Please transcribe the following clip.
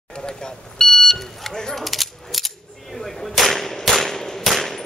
But I got the first three.